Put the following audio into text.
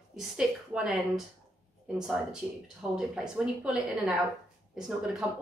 You stick one end inside the tube to hold it in place. So when you pull it in and out, it's not going to come